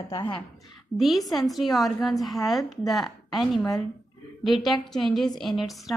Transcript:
जाता है। These sensory organs help the animal detect changes in its।